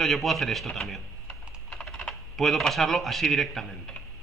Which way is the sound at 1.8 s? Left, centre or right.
Centre.